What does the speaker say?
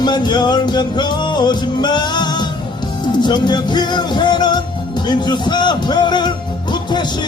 만 열면 거짓말. 정녕 그대는 민주사회를 후퇴시.